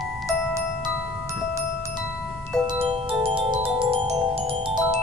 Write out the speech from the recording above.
(no speech)